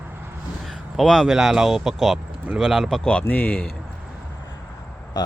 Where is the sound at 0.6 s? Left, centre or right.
Centre.